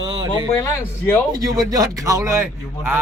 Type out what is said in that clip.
มองไปล่างเสียว อยู่บนยอดเขาเลย อยู่บน